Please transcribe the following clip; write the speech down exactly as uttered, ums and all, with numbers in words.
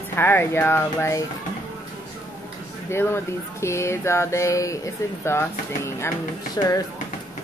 Tired, y'all. Like, dealing with these kids all day, it's exhausting. I'm sure.